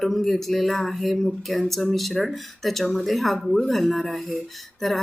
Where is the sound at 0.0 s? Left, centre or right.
Centre.